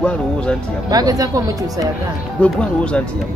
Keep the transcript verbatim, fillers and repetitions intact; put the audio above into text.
Gwalowooza nti yakuba. Bagezako omukyusa, yagaana. Gwe gwalowooza nti yakuba.